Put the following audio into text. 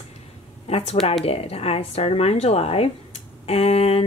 That's what I did. I started mine in July, and